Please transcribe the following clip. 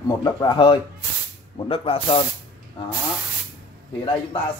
Một nấc ra hơi, một nấc ra sơn. Đó. Thì đây chúng ta.